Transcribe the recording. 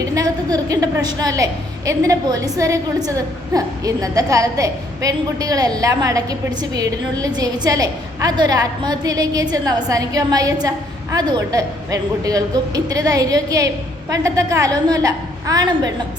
വീടിനകത്ത് തീർക്കേണ്ട പ്രശ്നമല്ലേ? എന്തിനാ പോലീസുകാരെ വിളിച്ചത്? ഇന്നത്തെ കാലത്തെ പെൺകുട്ടികളെല്ലാം അടക്കി പിടിച്ച് വീടിനുള്ളിൽ ജീവിച്ചാലേ അതൊരു ആത്മഹത്യയിലേക്ക് ചെന്ന് അവസാനിക്കും അമ്മായി അച്ഛ. അതുകൊണ്ട് പെൺകുട്ടികൾക്കും ഇത്തിരി ധൈര്യമൊക്കെയായി. പണ്ടത്തെ കാലമൊന്നുമല്ല, ആണും പെണ്ണും.